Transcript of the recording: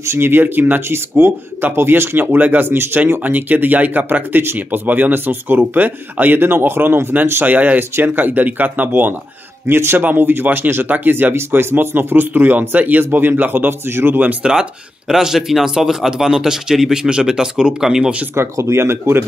Przy niewielkim nacisku ta powierzchnia ulega zniszczeniu, a niekiedy jajka praktycznie pozbawione są skorupy, a jedyną ochroną wnętrza jaja jest cienka i delikatna błona. Nie trzeba mówić właśnie, że takie zjawisko jest mocno frustrujące i jest bowiem dla hodowcy źródłem strat, raz, że finansowych, a dwa, no też chcielibyśmy, żeby ta skorupka mimo wszystko, jak hodujemy kury,